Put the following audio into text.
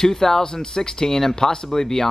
2016 and possibly beyond.